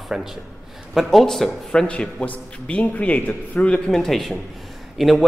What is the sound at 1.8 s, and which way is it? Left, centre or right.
A man's voice, centre.